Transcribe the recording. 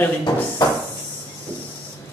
Ellipse.